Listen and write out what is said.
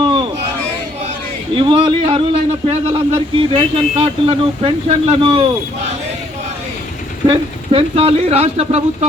ఇవ్వాలి. అర్హులైన పేదలందరికీ రేషన్ కార్డులను, పెన్షన్లను పెంచాలి. రాష్ట్ర ప్రభుత్వ.